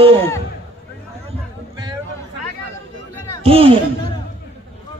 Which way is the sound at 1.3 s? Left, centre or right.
Centre.